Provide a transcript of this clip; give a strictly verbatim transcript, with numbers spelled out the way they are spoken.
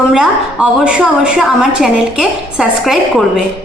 তোমরা অবশ্য অবশ্য আমার চ্যানেলকে সাবস্ক্রাইব করবে।